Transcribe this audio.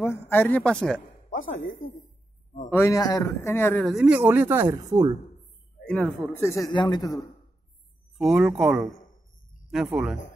Airnya pas nggak? Pas aja itu. Oh, ini air, ini oli atau air full? Ini air full. Yang ditutup. Full cold. Ini full ya.